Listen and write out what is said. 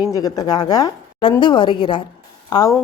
அப்படிங்கிறதுக்காக வளர்ந்து வருகிறார். அவங்க.